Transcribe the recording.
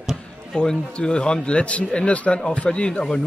Und haben letzten Endes dann auch verdient, aber nur.